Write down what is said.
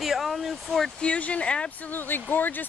The all-new Ford Fusion, absolutely gorgeous.